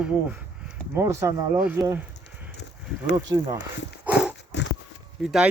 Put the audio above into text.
Morsa na lodzie w Roczynach. Witajcie.